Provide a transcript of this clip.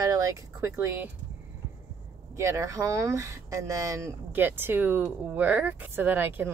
Try to like quickly get her home and then get to work so that I can